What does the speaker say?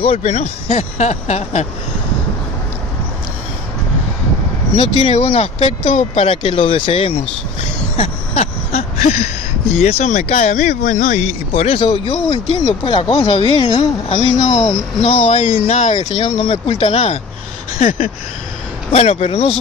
Golpe, ¿no? No tiene buen aspecto para que lo deseemos. Y eso me cae a mí, pues, ¿no? Y por eso yo entiendo, pues, la cosa bien, ¿no? A mí no hay nada, el Señor no me oculta nada. Bueno, pero no.